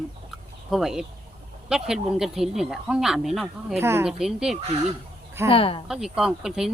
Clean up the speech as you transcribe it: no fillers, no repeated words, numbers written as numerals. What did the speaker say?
เพราะว่า จักเฮ็ดบุญกฐินนี่แหละ ของยามนี่เนาะ เขาเฮ็ดบุญกฐินที่ผี ค่ะ เขาสิกองกฐิน